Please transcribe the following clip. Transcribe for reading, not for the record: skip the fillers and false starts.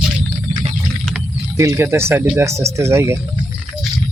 তিল ক্ষেতের সাইডে আস্তে আস্তে জায়গা।